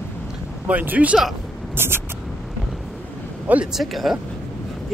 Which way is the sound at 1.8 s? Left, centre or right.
Right.